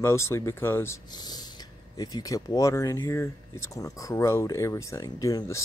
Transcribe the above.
Mostly because if you kept water in here, it's going to corrode everything. During the